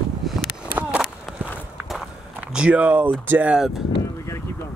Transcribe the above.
Joe, Deb. We gotta keep going.